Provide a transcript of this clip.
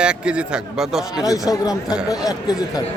1 KG থাক বা 10 KG. 250 গ্রাম থাকবে, 1 কেজি থাকবে।